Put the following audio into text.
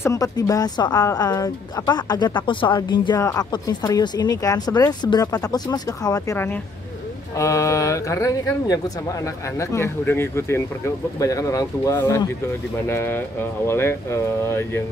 Sempat dibahas soal agak takut soal ginjal akut misterius ini kan. Sebenarnya seberapa takut sih Mas kekhawatirannya? Karena ini kan menyangkut sama anak-anak ya, udah ngikutin kebanyakan orang tua lah gitu, dimana awalnya yang